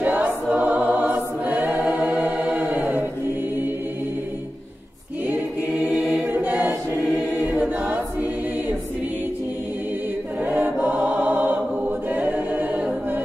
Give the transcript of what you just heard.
Со смерті, скільки б не жив на цім світі, треба буде.